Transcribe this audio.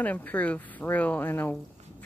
Improve real in a